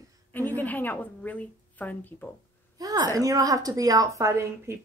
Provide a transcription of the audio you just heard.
And you can hang out with really fun people. Yeah, and you don't have to be out fighting people.